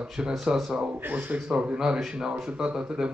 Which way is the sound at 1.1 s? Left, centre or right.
Right.